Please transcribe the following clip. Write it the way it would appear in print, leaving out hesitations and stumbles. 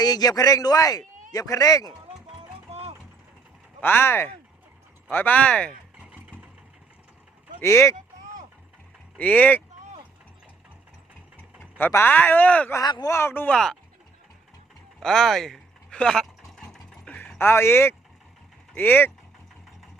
อีก เหยียบคันเร่งด้วย เหยียบคันเร่ง ไป ถอยไป อีก อีก ถอยไป เออ ก็หักหัวออกดูอ่ะ เอ้ย เอาอีก อีก